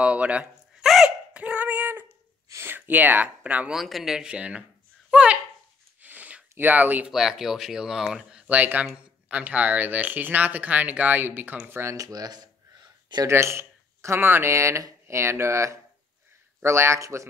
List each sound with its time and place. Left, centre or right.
0.0 s speech: right
0.8 s a sound: centre
1.3 s female singing: right
2.6 s speech: right
3.7 s speech: centre
4.2 s speech: centre
5.1 s a sound: centre
6.6 s speech: right
7.1 s speech: centre
8.5 s speech: right
11.6 s speech: right
12.0 s speech: right
13.3 s speech: right